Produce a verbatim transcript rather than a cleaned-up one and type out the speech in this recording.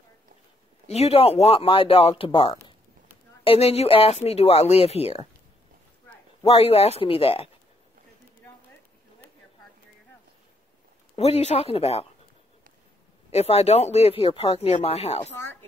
You don't want my dog to bark. And then you ask me, do I live here? Right. Why are you asking me that? Because if you don't live, if you live here, park near your house. What are you talking about? If I don't live here, park near my house. Park.